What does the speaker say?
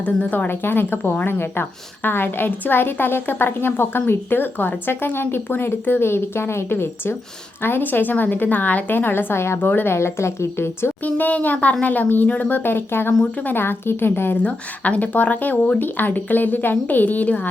അതൊന്ന് തുടയ്ക്കാനൊക്കെ പോകണം കേട്ടോ. അടിച്ചു വാരി തലയൊക്കെ പറക്കി ഞാൻ പൊക്കം വിട്ട് കുറച്ചൊക്കെ ഞാൻ ടിപ്പൂനെടുത്ത് വേവിക്കാനായിട്ട് വെച്ചു. അതിന് ശേഷം വന്നിട്ട് നാളത്തേനുള്ള സോയാബോൾ വെള്ളത്തിലൊക്കെ ഇട്ട് വെച്ചു. പിന്നെ ഞാൻ പറഞ്ഞല്ലോ മീനുടുമ്പ് പെരയ്ക്കകം മുഴുവനാക്കിയിട്ടുണ്ടായിരുന്നു. അവന്റെ പുറകെ ഓടി അടുക്കളയിൽ രണ്ട് ഏരിയയിലും.